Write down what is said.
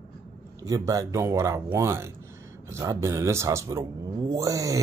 Get back doing what I want. Because I've been in this hospital way